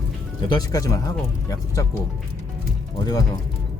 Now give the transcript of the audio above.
8시까지만 하고 약속 잡고 어디 가서.